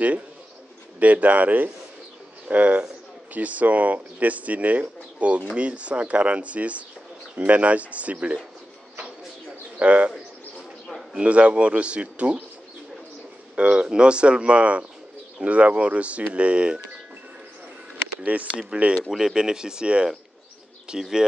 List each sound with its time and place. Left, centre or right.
0.9 s speech: right
9.8 s speech: right
11.1 s speech: right
13.6 s speech: centre
18.2 s speech: right
19.0 s speech: centre